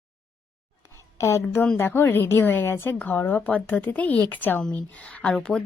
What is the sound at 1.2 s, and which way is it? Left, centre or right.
A woman's voice, left.